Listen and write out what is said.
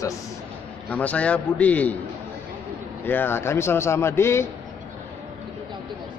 Nama saya Budi. Ya, kami sama-sama di.